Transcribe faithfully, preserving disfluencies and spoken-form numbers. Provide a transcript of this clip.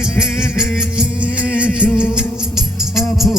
ভেবেছো।